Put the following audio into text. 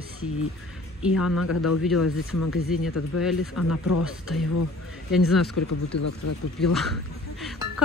России. И она, когда увидела здесь в магазине этот Baileys, она просто его, я не знаю, сколько бутылок тогда купила.